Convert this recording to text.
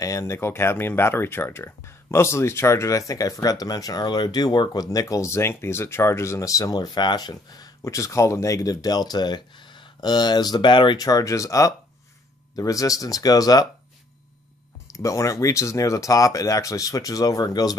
And nickel cadmium battery charger. Most of these chargers, I think I forgot to mention earlier, do work with nickel zinc because it charges in a similar fashion, which is called a negative delta. As the battery charges up, the resistance goes up, but when it reaches near the top, it actually switches over and goes